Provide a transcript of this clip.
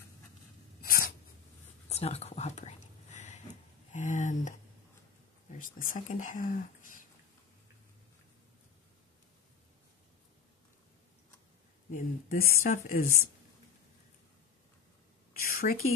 It's not cooperating. And there's the second half. And this stuff is tricky.